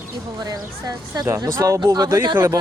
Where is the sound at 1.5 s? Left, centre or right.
Right.